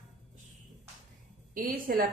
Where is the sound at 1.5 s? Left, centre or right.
Right.